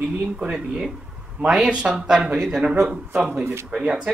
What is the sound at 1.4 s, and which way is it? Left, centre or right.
Speech, centre.